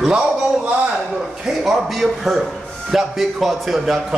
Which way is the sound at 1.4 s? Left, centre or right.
Centre.